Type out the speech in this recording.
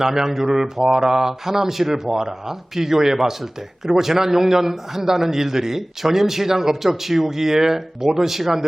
남양주를 보아라, 하남시를 보아라 비교해 봤을 때, 그리고 지난 6년 한다는 일들이 전임시장 업적 지우기에 모든 시간들이